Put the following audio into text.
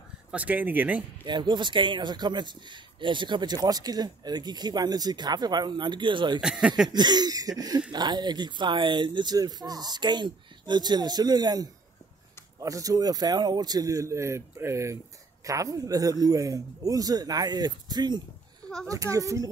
Fra Skagen igen, ikke? Ja, jeg er gået fra Skagen, og så kom jeg til Roskilde. Eller jeg gik helt vejen ned til Kafferøven. Nej, det gjorde jeg så ikke. Nej, jeg gik fra ned til Skagen, ned til Sønderjylland. Og så tog jeg færgen over til Kaffe, hvad hedder det nu? Odense? Nej, Fyn. Og så gik jeg Fyn.